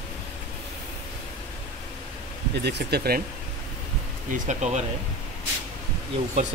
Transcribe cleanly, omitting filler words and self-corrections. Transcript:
ये देख सकते हैं फ्रेंड, ये इसका कवर है, ये ऊपर से।